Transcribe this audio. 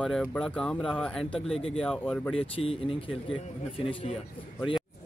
और बड़ा काम रहा, एंड तक लेके गया और बड़ी अच्छी इनिंग खेल के उसने फिनिश किया। और ये।